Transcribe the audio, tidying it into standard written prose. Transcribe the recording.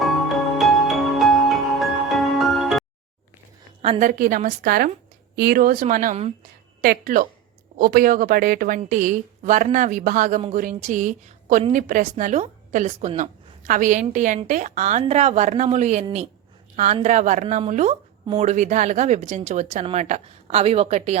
అందరికీ నమస్కారం. ఈరోజు మనం టెట్లో ఉపయోగపడేటువంటి వర్ణ విభాగం గురించి కొన్ని ప్రశ్నలు తెలుసుకుందాం. అవి ఏంటి అంటే, ఆంధ్ర వర్ణములు ఎన్ని? ఆంధ్ర వర్ణములు మూడు విధాలుగా విభజించవచ్చు అనమాట. అవి ఒకటి.